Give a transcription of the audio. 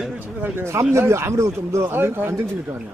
3엽이 아무래도 좀 더 안정적일 거 아니야.